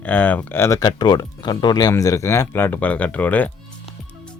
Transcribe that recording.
அது கட் ரோட்லேயே அமைஞ்சிருக்குங்க. பிளாட்டு போகிற கட் ரோடு.